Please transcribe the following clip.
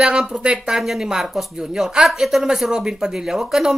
Kailangan protektahan niya ni Marcos Jr. At ito naman si Robin Padilla, huwag ka na.